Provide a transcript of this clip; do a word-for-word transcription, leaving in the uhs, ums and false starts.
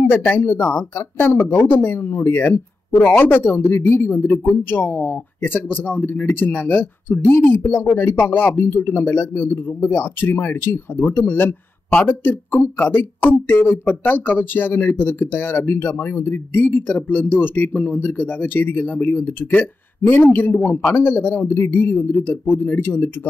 இந்த டைம்ல தான் கரெக்டாக நம்ம கௌதம் மேனனுடைய ஒரு ஆல்பத்தில் வந்துட்டு டிடி வந்துட்டு கொஞ்சம் எசக்கு பசக்கா வந்துட்டு நடிச்சிருந்தாங்க. ஸோ டிடி இப்பெல்லாம் கூட நடிப்பாங்களா அப்படின்னு சொல்லிட்டு நம்ம எல்லாருக்குமே வந்துட்டு ரொம்பவே ஆச்சரியமாயிடுச்சு. அது மட்டும் இல்லை, படத்திற்கும் கதைக்கும் தேவைப்பட்டால் கவர்ச்சியாக நடிப்பதற்கு தயார் அப்படின்ற மாதிரி வந்துட்டு டிடி தரப்புலேருந்து ஒரு ஸ்டேட்மெண்ட் வந்திருக்கிறதாக செய்திகள்லாம் வெளிவந்துட்டு இருக்கு. மேலும் இரண்டு மூணு படங்கள்ல வேற வந்துட்டு டிடி வந்துட்டு தற்போது நடிச்சு வந்துட்டு இருக்காங்க.